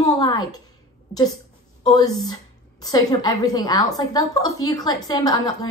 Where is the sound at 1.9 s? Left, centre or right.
Centre.